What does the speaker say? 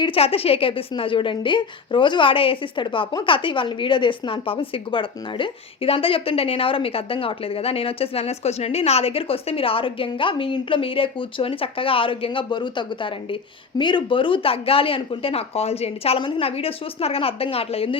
వీడి చేత షేక్ వేపిస్తున్నా చూడండి. రోజు వాడే వేసిస్తాడు పాపం. కథ ఇవాళ వీడియో తీస్తున్నాను, పాపం సిగ్గుపడుతున్నాడు. ఇదంతా చెప్తుంటే నేను ఎవరో మీకు అర్థం కావట్లేదు కదా. నేను వచ్చేసి వెల్నెస్ కోచ్ అండి. నా దగ్గరికి వస్తే మీరు ఆరోగ్యంగా మీ ఇంట్లో మీరే కూర్చొని చక్కగా ఆరోగ్యంగా బరువు తగ్గుతారండి. మీరు బరువు తగ్గాలి అనుకుంటే నాకు కాల్ చేయండి. చాలామందికి నా వీడియోస్ చూస్తున్నారు కానీ అర్థం కావట్లేదు. ఎందుకు.